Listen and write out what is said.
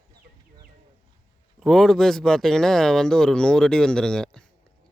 Road base பார்த்தீங்கன்னா வந்து ஒரு 100 அடி வந்துடுங்க.